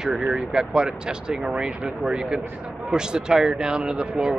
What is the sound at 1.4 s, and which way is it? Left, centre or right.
Speech, centre.